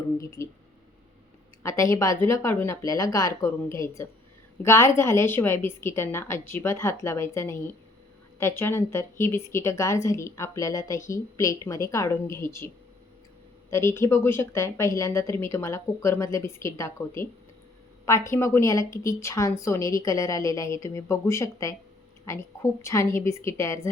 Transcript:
घेतली. आता हे बाजूला काढून आपल्याला गार करून घ्यायचं. गार झाल्याशिवाय बिस्किटांना अजिबात हात लावायचा नाही. त्याच्यानंतर ही बिस्किटं गार झाली, आपल्याला आता ही प्लेटमध्ये काढून घ्यायची. तर इथे बघू शकताय, पहिल्यांदा तर मी तुम्हाला कुकरमधलं बिस्किट दाखवते. पाठीमागून याला किती छान सोनेरी कलर आलेला आहे, तुम्ही बघू शकताय आणि खूप छान हे बिस्किट तयार झाले.